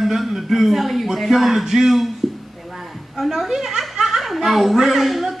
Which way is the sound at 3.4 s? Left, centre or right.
Centre.